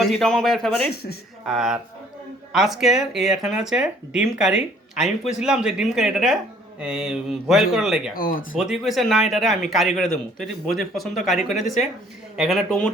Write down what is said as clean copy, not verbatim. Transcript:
এটা আমার ভাইয়ের ফেভারিট। আর আজকে এই এখানে আছে ডিম কারি। আমি কইছিলাম যে ডিম কারি এটারে বয়েল করার লাগে, বদি কইছে না, এটারে আমি কারি করে দেবো। তো বদির পছন্দ কারি করে দিছে। এখানে টমেটো।